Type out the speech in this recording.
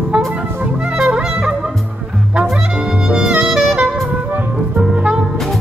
(no speech)